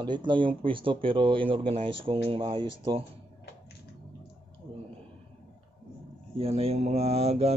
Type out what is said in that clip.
Maliit lang yung pwesto pero inorganize kung maayos to. Yan na yung mga gamit.